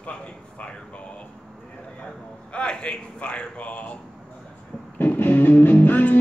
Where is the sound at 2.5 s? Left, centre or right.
Centre.